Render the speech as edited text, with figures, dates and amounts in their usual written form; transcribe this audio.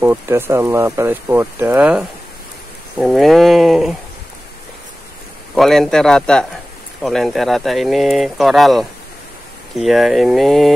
Poda sama Pelecypoda. Ini Coelenterata. Coelenterata ini koral. Dia ini